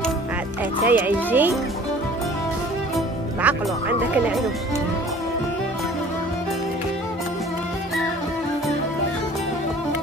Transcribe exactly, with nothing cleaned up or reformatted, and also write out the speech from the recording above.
عاد اتاي عيجي بعقلو عندك العلو.